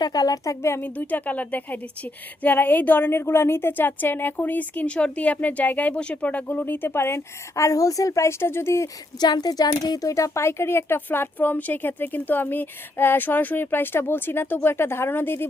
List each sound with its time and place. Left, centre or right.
0.1 s speech: left
0.8 s speech: left
3.1 s speech: left
7.5 s a woman's voice: left
9.4 s speech: left